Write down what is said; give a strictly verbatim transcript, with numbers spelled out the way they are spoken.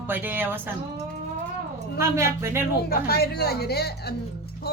ไปแดว่าซั่น ถ้าแม่ไปได้ลูก ก็ไปเรื่อยอยู่เด้อัน